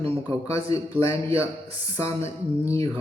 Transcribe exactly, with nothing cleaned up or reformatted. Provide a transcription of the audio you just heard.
Кавказі плем'я Санніга.